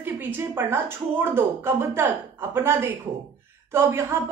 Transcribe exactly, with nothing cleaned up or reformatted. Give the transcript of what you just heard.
के पीछे पड़ना छोड़ दो। कब तक? अपना देखो। तो अब यहाँ पर।